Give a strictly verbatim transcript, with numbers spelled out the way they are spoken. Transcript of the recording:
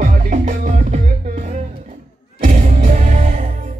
பாடிக்கலாம்.